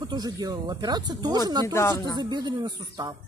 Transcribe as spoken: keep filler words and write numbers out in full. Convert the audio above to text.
Тоже делал операцию, тоже Вот на тот же недавно. Тазобедренный сустав.